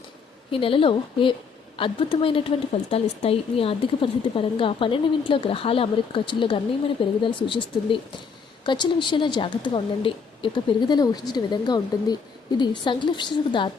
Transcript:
ఈ నెలలో ఏ అద్భుతమైనటువంటి ఫలితాలు ఇస్తాయి. మీ ఆర్థిక పరిస్థితి పరంగా 12వ ఇంట్లో గ్రహాల అమరిక ఖర్చుల్లో గణనీయమైన పెరుగుదల సూచిస్తుంది. ఖర్చుల విషయంలో జాగ్రత్తగా ఉండండి. ఈ యొక్క పెరుగుదల ఊహించిన విధంగా ఉంటుంది. ఇది సంక్లిష్టతకు దారి.